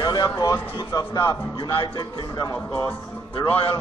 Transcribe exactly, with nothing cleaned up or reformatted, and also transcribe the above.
Air Force Chiefs of Staff, United Kingdom, of course, the Royal.